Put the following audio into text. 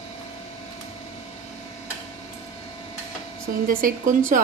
So இந்த side கொஞ்சம்.